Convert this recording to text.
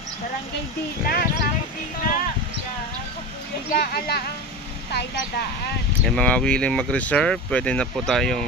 Barangay Dila, Barangay Dila. Bigaa ang tayo dadaan. Yung mga willing mag-reserve, pwede na po tayong